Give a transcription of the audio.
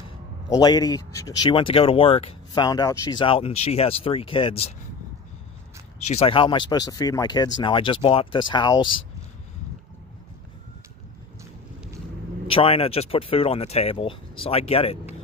A lady, she went to go to work, found out she's out and she has 3 kids. She's like, how am I supposed to feed my kids now? I just bought this house. Trying to just put food on the table. So I get it.